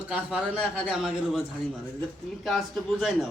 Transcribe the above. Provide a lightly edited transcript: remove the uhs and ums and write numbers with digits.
কাজ পারে না, খালি আমাকে উপর ঝাড়ি মারে। তুমি কাজটা বোঝাই না।